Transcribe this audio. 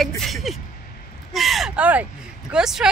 All right, go straight.